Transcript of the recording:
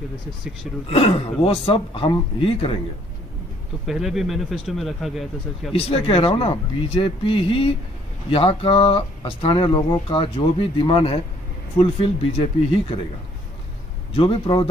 जैसे sixth schedule के वो सब हम ही करेंगे। तो पहले भी मैनिफेस्टो में रखा गया था सर, क्या? इसलिए कह रहा हूँ ना, बीजेपी ही यहाँ का स्थानीय लोगों का जो भी डिमांड है फुलफिल बीजेपी ही करेगा। जो भी प्रावधान।